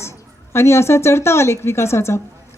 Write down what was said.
आणि असा चढता आलेख विकासाचा.